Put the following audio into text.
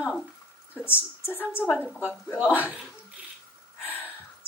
저 진짜 상처받을 것 같고요.